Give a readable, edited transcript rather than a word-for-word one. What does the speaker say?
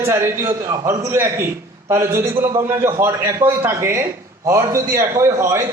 4, এটি হরগুলো একই। তাহলে যদি কোনো ভগ্নাংশে হর একই থাকে, হর যদি একই হয়।